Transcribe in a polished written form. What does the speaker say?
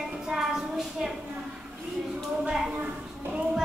Za złoście,